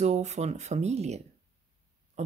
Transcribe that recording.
So von Familien.